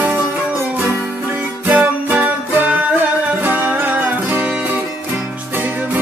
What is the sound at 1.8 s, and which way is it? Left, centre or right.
Music, right.